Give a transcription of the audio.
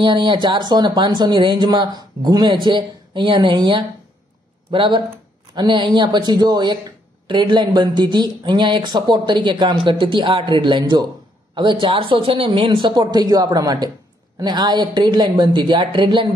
અહીંયા 400 અને 500ની રેન્જમાં ઘૂમે છે અહીંયા ને અહીંયા, બરાબર. અને અહીંયા પછી જો એક ટ્રેડ લાઇન બનતી હતી, અહીંયા એક સપોર્ટ તરીકે કામ કરતી હતી આ ટ્રેડ લાઇન. જો હવે 400 છે ને મેઇન સપોર્ટ થઈ ગયો આપણા માટે, અને આ એક ટ્રેડ લાઇન બનતી હતી. આ ટ્રેડ લાઇન.